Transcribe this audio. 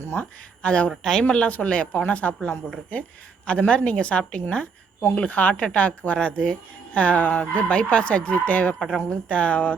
அது ஒரு டைமெல்லாம் சொல்ல, எப்போ வேணால் சாப்பிட்லாம் போல் இருக்குது. அது மாதிரி நீங்கள் சாப்பிட்டிங்கன்னா உங்களுக்கு ஹார்ட் அட்டாக் வராது. இது பைபாஸ் சர்ஜரி தேவைப்படுறவங்களுக்கு.